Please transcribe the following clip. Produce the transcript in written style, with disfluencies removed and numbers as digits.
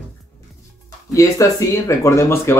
Y esta sí, recordemos que va